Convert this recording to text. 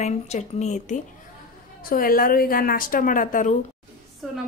ಚಟ್ನಿ ಐತಿ. ಸೊ ಎಲ್ಲರೂ ಈಗ ನಾಷ್ಟ ಮಾಡತ್ತಾರು. ಸೊ ನಮ್ಮ.